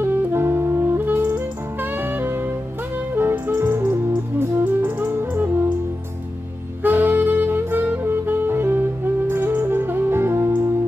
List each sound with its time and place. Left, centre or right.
0.0 s music: right
6.8 s saxophone: right